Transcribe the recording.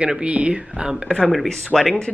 If I'm gonna be sweating to